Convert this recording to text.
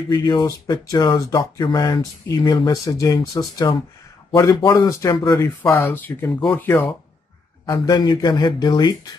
Videos, pictures, documents, email messaging, system. What is important is temporary files. You can go here and then you can hit delete.